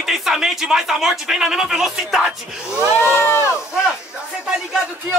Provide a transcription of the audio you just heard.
Intensamente, mas a morte vem na mesma velocidade. Cê tá ligado que eu